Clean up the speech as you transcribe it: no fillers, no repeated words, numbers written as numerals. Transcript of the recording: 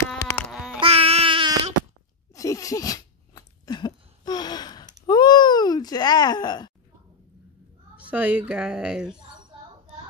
Bye. Ooh, yeah. So you guys,